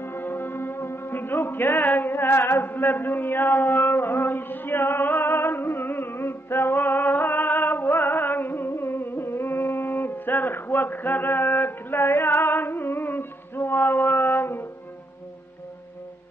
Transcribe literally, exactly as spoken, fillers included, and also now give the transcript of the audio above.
دوو کەس لە دنیای شیان تەواوەن، چەرخ وەک خەرەک لایان سواوەن.